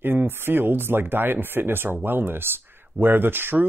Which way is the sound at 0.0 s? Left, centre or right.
Right.